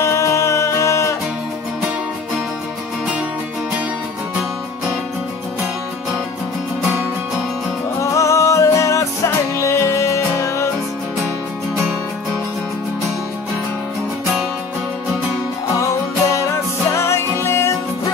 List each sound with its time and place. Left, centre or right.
0.0 s music: left
6.8 s music: right
8.0 s music: left
16.3 s music: left